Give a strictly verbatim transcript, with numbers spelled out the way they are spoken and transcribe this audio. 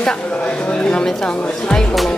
た。要さんの最後の。